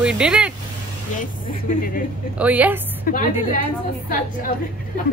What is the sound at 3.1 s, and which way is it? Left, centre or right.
Speech, left.